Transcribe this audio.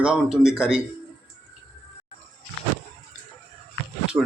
ఉంటుంది కర్రీ.